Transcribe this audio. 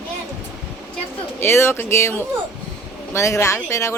ఏదో ఒక గేమ్ మనకి రాకపోయినా.